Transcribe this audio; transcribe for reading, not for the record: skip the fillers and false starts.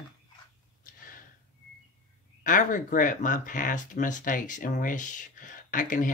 I regret my past mistakes and wish I can